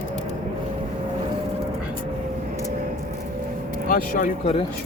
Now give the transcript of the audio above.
Aşağı yukarı.